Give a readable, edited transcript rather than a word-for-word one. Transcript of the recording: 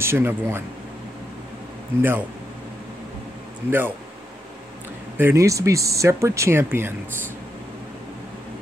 Shouldn't have won. No. No. There needs to be separate champions.